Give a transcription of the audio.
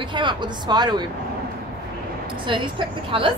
We came up with a spider web. So he's picked the colours.